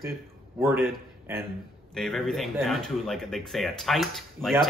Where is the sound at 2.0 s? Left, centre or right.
Centre.